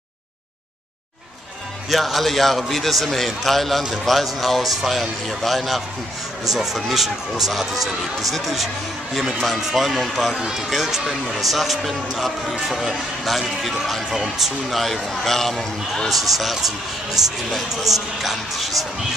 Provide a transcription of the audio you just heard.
Ja, alle Jahre wieder sind wir hier in Thailand im Waisenhaus, feiern hier Weihnachten. Das ist auch für mich ein großartiges Erlebnis. Nicht, dass ich hier mit meinen Freunden ein paar gute Geldspenden oder Sachspenden abliefere. Nein, es geht auch einfach um Zuneigung, um Wärme, um ein großes Herz. Und es ist immer etwas Gigantisches, wenn man